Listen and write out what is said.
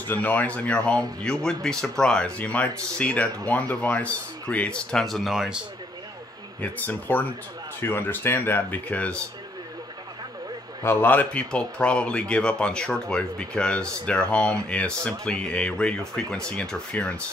The noise in your home, you would be surprised. You might see that one device creates tons of noise. It's important to understand that because a lot of people probably give up on shortwave because their home is simply a radio frequency interference.